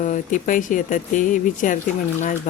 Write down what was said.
ते पैसे येतात ते विचारते म्हणे माझ्या.